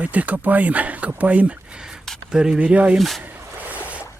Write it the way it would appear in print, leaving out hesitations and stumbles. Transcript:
Давайте копаємо, копаємо, перевіряємо.